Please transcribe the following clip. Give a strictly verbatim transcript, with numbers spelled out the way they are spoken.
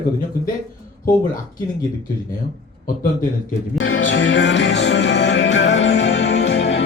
거든요. 근데 호흡을 아끼는 게 느껴지네요. 어떤 때 느껴지면 지금 이 순간이.